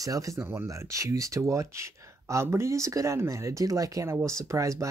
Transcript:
Itself is not one that I choose to watch, but it is a good anime, and I did like it, and I was surprised by